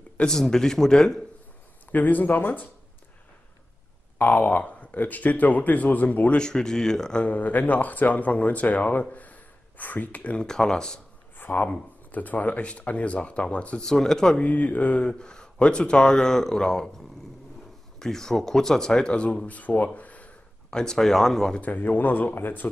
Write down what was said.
Es ist ein Billigmodell gewesen damals, aber es steht ja wirklich so symbolisch für die Ende 80er, Anfang 90er Jahre. Freak in Colors, Farben. Das war echt angesagt damals. Das ist so in etwa wie heutzutage oder wie vor kurzer Zeit, also bis vor ein, zwei Jahren war das ja hier auch noch so, alles so.